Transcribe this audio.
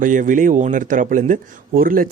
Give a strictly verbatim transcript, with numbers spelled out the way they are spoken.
விலை ஓனர் தரப்புலேருந்து ஒரு லட்சம்.